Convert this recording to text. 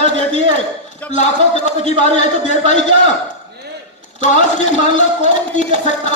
दे दिए, जब लाखों करोड़ की बारी आई तो दे पाई क्या? तो आज भी मान लो कोई नहीं दे सकता।